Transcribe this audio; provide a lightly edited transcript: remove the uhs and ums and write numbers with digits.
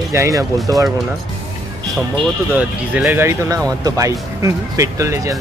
জানি না, বলতে পারবো না। সম্ভবত ডিজেলের গাড়ি তো না, আমার তো বাইক পেট্রোলে চলে।